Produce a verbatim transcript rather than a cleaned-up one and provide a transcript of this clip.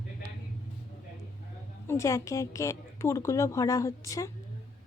যে একে একে পুরগুলো ভরা হচ্ছে।